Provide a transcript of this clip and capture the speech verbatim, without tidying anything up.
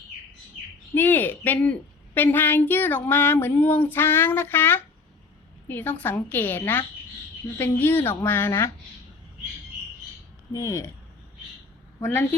นี่เป็นเป็นทางยื่นออกมาเหมือนงวงช้างนะคะ นี่ต้องสังเกตนะ มันเป็นยื่นออกมานะ นี่ วันนั้นที่